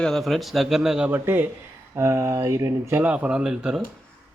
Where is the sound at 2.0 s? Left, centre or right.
Right.